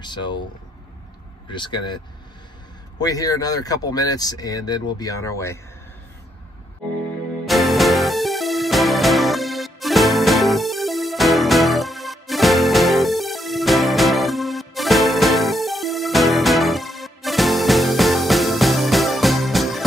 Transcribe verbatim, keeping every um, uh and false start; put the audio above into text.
So we're just gonna wait here another couple minutes and then we'll be on our way.